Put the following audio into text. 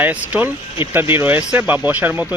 Stall ইত্যাদি রয়েছে বা বসার মতো।